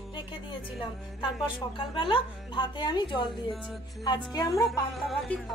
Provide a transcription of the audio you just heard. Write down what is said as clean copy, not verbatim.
রেখে দিয়েছিলাম। তারপর সকালবেলা ভাতে আমি জল দিয়েছি। আজকে আমরা পান্তা ভাতই খাবো।